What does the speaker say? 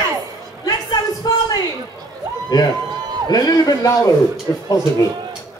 Next song is Falling. Yeah. And a little bit louder, if possible.